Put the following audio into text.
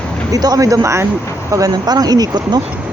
Dito kami dumaan. Pag ganun, parang inikot, no?